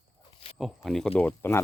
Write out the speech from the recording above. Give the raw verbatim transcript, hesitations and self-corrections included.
โอ้อันนี้ก็โดดต่อหน้า